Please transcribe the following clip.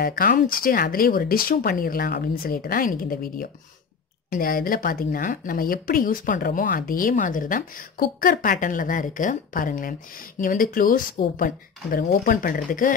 காமிச்சிட்டு அதுலேயே ஒரு டிஷ்ஷும் பண்ணிடலாம் அப்படின்னு சொல்லிட்டு தான் இன்றைக்கி இந்த வீடியோ. இந்த இதில் பார்த்தீங்கன்னா நம்ம எப்படி யூஸ் பண்ணுறோமோ அதே மாதிரி தான் குக்கர் பேட்டர்னில் தான் இருக்குது. பாருங்களேன், இங்கே வந்து க்ளோஸ் ஓப்பன் பாருங்க. ஓப்பன் பண்ணுறதுக்கு.